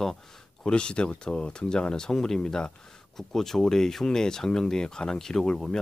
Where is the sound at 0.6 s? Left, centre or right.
Centre.